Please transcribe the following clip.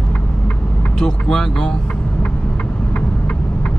Tour-Guingamp.